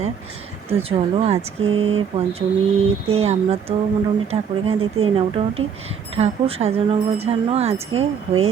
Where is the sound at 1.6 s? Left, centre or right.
Right.